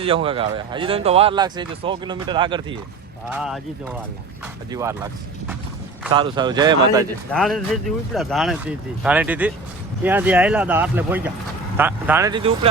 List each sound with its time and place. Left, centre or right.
0.0 s speech: centre
3.2 s speech: centre
4.7 s speech: centre
6.1 s speech: centre
7.3 s speech: centre